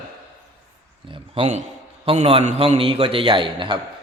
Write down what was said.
นะครับห้องนอนห้องนี้ก็จะใหญ่นะครับ